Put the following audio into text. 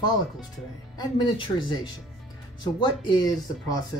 Follicles today and miniaturization. So what is the process?